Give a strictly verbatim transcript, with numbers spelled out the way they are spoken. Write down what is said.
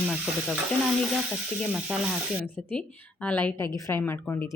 ಮಾಡ್ಕೋಬೇಕಾಗುತ್ತೆ. ನಾನೀಗ ಫಸ್ಟಿಗೆ ಮಸಾಲ ಹಾಕಿ ಒಂದು ಸತಿ ಲೈಟಾಗಿ ಫ್ರೈ ಮಾಡ್ಕೊಂಡಿದ್ದೀನಿ.